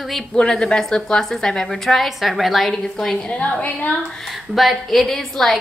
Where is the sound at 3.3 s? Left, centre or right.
Left.